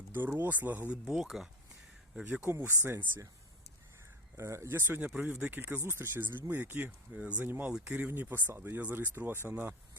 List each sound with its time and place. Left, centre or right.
0.1 s speech: right
1.0 s speech: centre
2.2 s speech: right
4.4 s speech: right
4.9 s speech: right
5.5 s speech: right